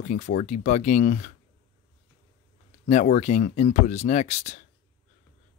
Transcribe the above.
Looking for debugging, networking, input is next.